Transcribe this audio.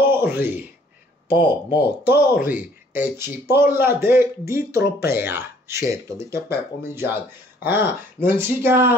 Pomotori e cipolla di Tropea. Certo, perché poi cominciate. Ah, non si chiama.